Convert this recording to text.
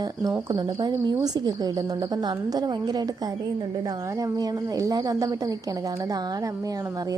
നോക്കുന്നുണ്ട്. അപ്പോൾ അതിന് മ്യൂസിക്കൊക്കെ ഇടുന്നുണ്ട്. അപ്പോൾ നന്ദന ഭയങ്കരമായിട്ട് കരയുന്നുണ്ട്. ഇത് ആരമ്മയാണെന്ന് എല്ലാവരും അന്തം വിട്ട് നിൽക്കുകയാണ്. കാരണം ഇത് ആരമ്മയാണെന്ന്.